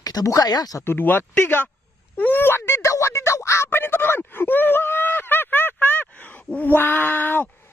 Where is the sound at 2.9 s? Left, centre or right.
Left.